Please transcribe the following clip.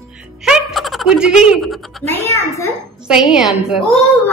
हट, कुछ भी नहीं आंसर सही है आंसर।